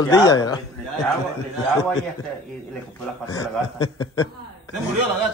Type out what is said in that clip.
Día, ¿verdad? Le eché agua y le compró la pata a la gata. Se murió la gata.